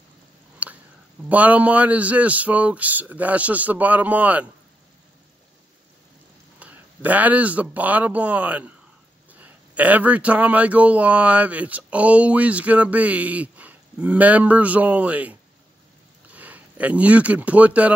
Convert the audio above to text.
Bottom line is this, folks. That's just the bottom line. That is the bottom line. Every time I go live, it's always going to be members only. And you can put that